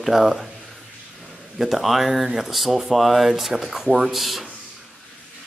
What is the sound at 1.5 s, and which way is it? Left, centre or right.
Speech, centre.